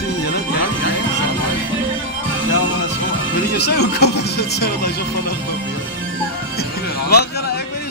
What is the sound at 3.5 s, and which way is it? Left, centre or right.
Music, left.